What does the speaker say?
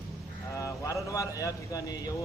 वारंवार या ठिकाणी येऊन.